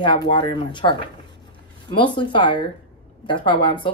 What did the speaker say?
Have water in my chart. Mostly fire. That's probably why I'm so